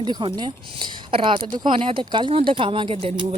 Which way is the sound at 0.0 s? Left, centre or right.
Right.